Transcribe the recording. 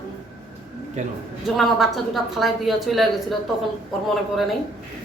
কেন? যখন আমার বাচ্চা দুটা ফালাই দিয়ে চলে গেছিল তখন ওর মনে পড়ে নাই।